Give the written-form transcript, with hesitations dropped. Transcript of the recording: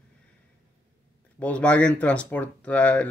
Volkswagen transporta.